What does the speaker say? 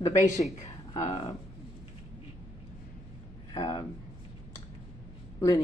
The basic lineage.